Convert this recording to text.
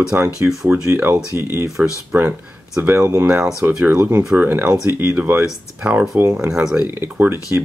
Photon Q 4G LTE for Sprint. It's available now, so if you're looking for an LTE device that's powerful and has a QWERTY keyboard,